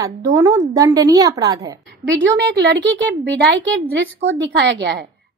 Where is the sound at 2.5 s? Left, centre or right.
Right.